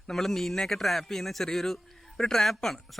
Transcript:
നമ്മൾ മീനിനെയൊക്കെ ട്രാപ്പ് ചെയ്യുന്ന ചെറിയൊരു ട്രാപ്പാണ്.